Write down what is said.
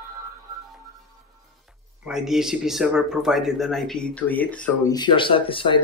My DHCP server provided an IP to it, so if you're satisfied